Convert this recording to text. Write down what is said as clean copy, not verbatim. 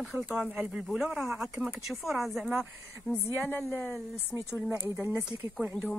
نخلطوها مع البلبوله، وراه كما كتشوفوا راه زعما مزيانه سميتو المعدة، الناس اللي كيكون عندهم.